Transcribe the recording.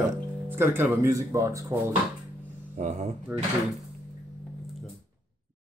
It's got a kind of a music box quality. Uh-huh. Very pretty. Yeah.